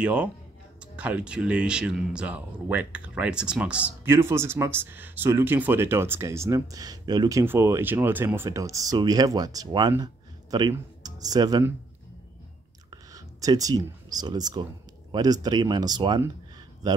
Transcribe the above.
Your calculations or work, right? 6 marks, beautiful 6 marks. So looking for the dots, guys. No? We are looking for a general term of a dots. So we have what? 1, 3, 7, 13. So let's go. What is 3 minus 1? That